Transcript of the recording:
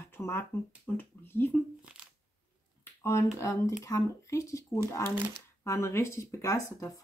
Tomaten und Oliven. Und die kamen richtig gut an, waren richtig begeistert davon.